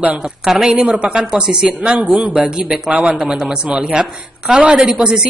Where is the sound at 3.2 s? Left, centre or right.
Centre; by 4.7 s right.